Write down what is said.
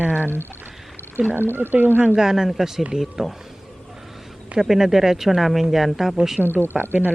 Yan. Ito yung hangganan kasi dito. Kaya pinadiretso namin dyan. Tapos yung lupa,